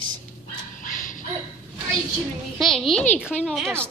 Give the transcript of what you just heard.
Are you kidding me? Man, you need to clean all that.